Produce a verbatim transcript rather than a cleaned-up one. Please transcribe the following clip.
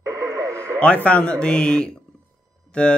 I found that the the